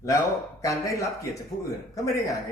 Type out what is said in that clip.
แล้วการได้รับเกียรติจากผู้อื่นก็ไม่ได้งาน